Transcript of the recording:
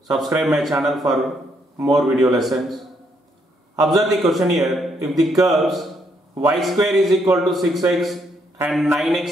Subscribe my channel for more video lessons. Observe the question here. If the curves y square is equal to 6x and 9x